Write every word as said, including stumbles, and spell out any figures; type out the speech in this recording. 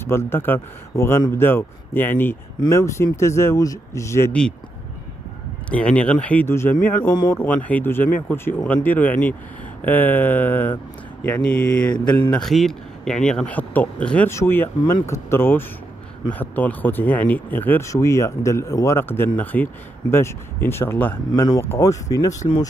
للذكر، وغنبداو يعني موسم تزاوج جديد. يعني غنحيدوا جميع الأمور وغنحيدوا جميع كل شيء، وغنديروا يعني آه يعني ديال النخيل، يعني غنحطوا غير شوية ما نكثروش، نحطوا الخوت يعني غير شوية ديال الورق ديال النخيل باش ان شاء الله ما نوقعوش في نفس المشكل.